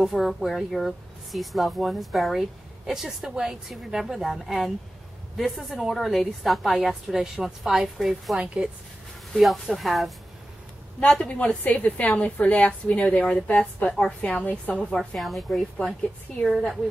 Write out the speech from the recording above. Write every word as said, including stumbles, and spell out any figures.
Over where your deceased loved one is buried. It's just a way to remember them. And this is an order. A lady stopped by yesterday. She wants five grave blankets. We also have, not that we want to save the family for last, we know they are the best, but our family, some of our family grave blankets here that we